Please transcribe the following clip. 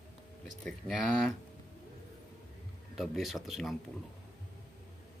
Listriknya kita beli 160.